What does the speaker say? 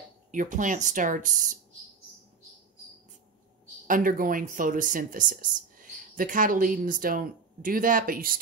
your plant starts undergoing photosynthesis. The cotyledons don't do that, but you